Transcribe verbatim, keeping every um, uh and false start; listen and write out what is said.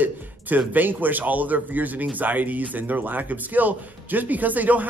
To vanquish all of their fears and anxieties and their lack of skill just because they don't have